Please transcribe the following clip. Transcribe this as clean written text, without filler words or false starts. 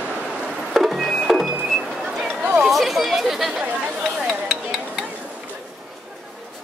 どう？